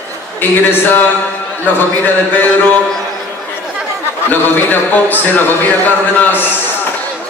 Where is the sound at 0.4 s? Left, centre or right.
Left.